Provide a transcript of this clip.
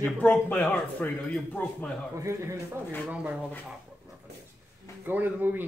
You broke my heart, Fredo. You broke my heart. Well, here's the problem. You were going by all the pop references. Go into the movie.